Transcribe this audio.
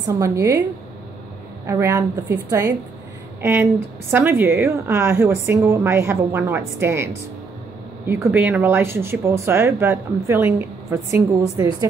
Someone new around the 15th. And some of you who are single may have a one-night stand. You could be in a relationship also, but I'm feeling for singles, there's